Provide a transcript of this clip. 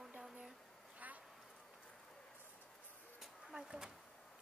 Down there. Huh? Michael.